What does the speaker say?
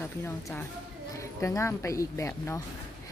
พี่น้องจ้า ก็งามไปอีกแบบเนาะ